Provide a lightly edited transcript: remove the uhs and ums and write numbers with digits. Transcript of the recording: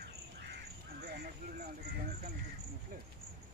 ᱚᱸᱰᱮ ᱟᱭᱢᱟ ᱵᱷᱤᱲ ᱢᱮᱱᱟᱜᱼᱟ, ᱚᱸᱰᱮ ᱠᱚ ᱡᱚᱢᱮᱫ ᱠᱟᱱ ᱩᱱᱠᱩ ᱢᱩᱥᱞᱟᱹ᱾